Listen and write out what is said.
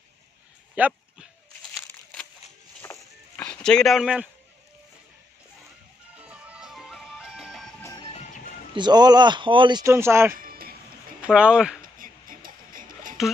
Yep. Check it out, man. These all stones are for our